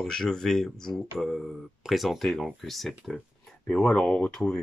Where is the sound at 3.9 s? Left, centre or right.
Centre.